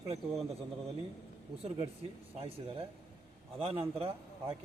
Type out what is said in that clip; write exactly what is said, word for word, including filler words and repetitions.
ಹೋಗುವಂಥ ಸಂದರ್ಭದಲ್ಲಿ ಉಸಿರುಗಟ್ಟಿಸಿ ಸಾಯಿಸಿದ್ದಾರೆ. ಅದಾದ ನಂತರ ಆಕೆ.